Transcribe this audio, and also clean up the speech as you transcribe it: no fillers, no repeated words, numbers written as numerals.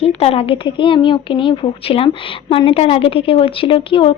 তার আগে থেকেই আমি ওকে নিয়ে ভুগছিলাম। মানে তার আগে থেকে হচ্ছিল কি, ওর।